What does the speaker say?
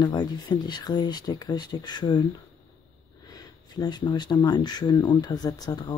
Weil die finde ich richtig, richtig schön. Vielleicht mache ich da mal einen schönen Untersetzer drauf.